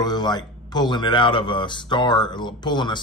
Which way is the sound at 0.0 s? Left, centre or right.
Centre.